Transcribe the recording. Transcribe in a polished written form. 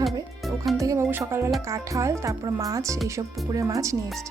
হবে। ওখান থেকে বাবু সকালবেলা কাঁঠাল, তারপর মাছ, এইসব পুকুরের মাছ নিয়ে এসছে।